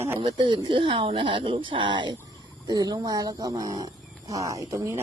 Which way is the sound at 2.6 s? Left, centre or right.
Right.